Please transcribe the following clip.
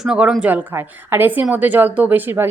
উষ্ণ গরম জল খায়। আর এসির মধ্যে জল তো বেশিরভাগ।